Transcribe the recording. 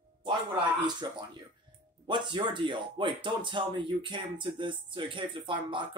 Why would I eavesdrop on you? What's your deal? Wait, don't tell me you came to this cave to find Mako.